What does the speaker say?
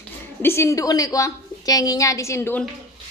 Disinduun nih kuah, cenginya disinduun.